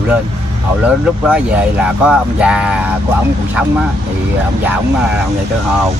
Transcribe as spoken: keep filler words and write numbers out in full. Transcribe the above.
Lên. Hồi lên lúc đó về là có ông già của ông còn sống á, thì ông già ông là nghề thợ hồ.